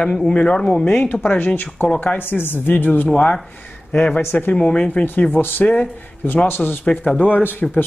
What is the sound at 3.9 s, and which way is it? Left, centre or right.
Speech, left.